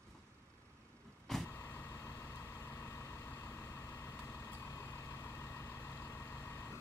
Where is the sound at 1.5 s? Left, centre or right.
Left.